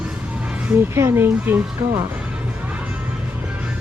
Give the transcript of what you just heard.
มีแค่นี้จริงๆก็